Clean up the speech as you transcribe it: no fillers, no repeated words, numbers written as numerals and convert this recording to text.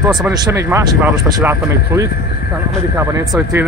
Országban és semmelyik másik városban sem láttam még trollit. Talán Amerikában egyszer, hogy tényleg.